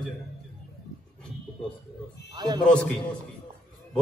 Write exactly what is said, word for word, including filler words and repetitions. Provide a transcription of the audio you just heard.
Koprowski.